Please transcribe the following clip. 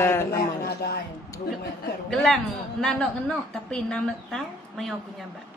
Gelang nandok ngeno tapi nang nak tau mayo aku nyabak.